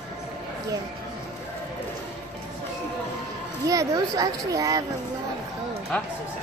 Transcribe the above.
Yeah. Yeah, those actually have a lot of color. Huh?